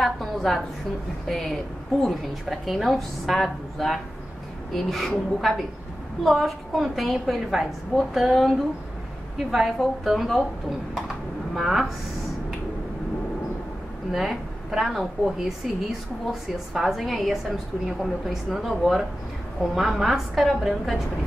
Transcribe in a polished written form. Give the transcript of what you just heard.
Tom usado puro, gente, pra quem não sabe usar, ele chumba o cabelo. Lógico que com o tempo ele vai desbotando e vai voltando ao tom, mas, né, pra não correr esse risco, vocês fazem aí essa misturinha como eu tô ensinando agora, com uma máscara branca de preferência.